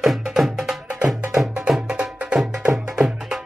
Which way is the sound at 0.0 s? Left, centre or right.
Centre.